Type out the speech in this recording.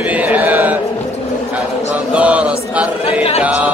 حنا ندورس قرينا.